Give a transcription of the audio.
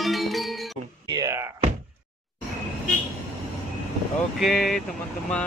Iya. Oke, teman-teman.